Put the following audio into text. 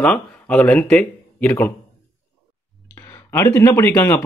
தான் அதோட லென்த்தே இருக்கணும். அடுத்து என்ன பண்ணியிருக்காங்க?